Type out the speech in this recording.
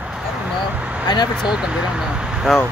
I don't know. I never told them. They don't know. Oh.